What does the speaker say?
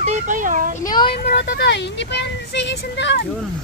Hindi pa yan. Iliwin mo na tatay, hindi pa yan sa 100. Yun.